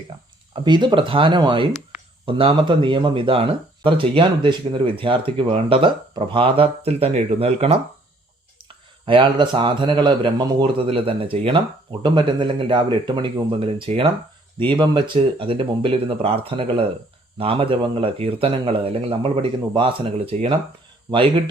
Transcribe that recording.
അപ്പം ഇത് പ്രധാനമായും ഒന്നാമത്തെ നിയമം ഇതാണ്. അത്ര ചെയ്യാൻ ഉദ്ദേശിക്കുന്ന ഒരു വിദ്യാർത്ഥിക്ക് വേണ്ടത് പ്രഭാതത്തിൽ തന്നെ എഴുന്നേൽക്കണം. അയാളുടെ സാധനകൾ ബ്രഹ്മമുഹൂർത്തത്തിൽ തന്നെ ചെയ്യണം. ഒട്ടും പറ്റുന്നില്ലെങ്കിൽ രാവിലെ 8 മണിക്ക് മുമ്പെങ്കിലും ചെയ്യണം. ദീപം വെച്ച് അതിന്റെ മുമ്പിലിരുന്ന് പ്രാർത്ഥനകൾ, നാമജപങ്ങൾ, കീർത്തനങ്ങൾ, അല്ലെങ്കിൽ നമ്മൾ പഠിക്കുന്ന ഉപാസനകൾ ചെയ്യണം. വൈകിട്ട്.